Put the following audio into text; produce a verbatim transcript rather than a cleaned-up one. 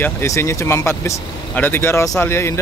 Ya, isinya cuma empat bis. Ada tiga Rosalia Indah.